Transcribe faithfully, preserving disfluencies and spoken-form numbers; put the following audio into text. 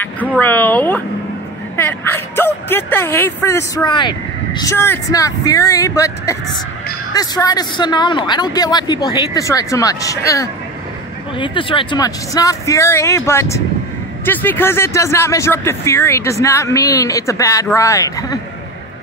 Row. And I don't get the hate for this ride. Sure, it's not Fury, but it's this ride is phenomenal. I don't get why people hate this ride so much. Uh, people hate this ride so much. It's not Fury, but just because it does not measure up to Fury does not mean it's a bad ride.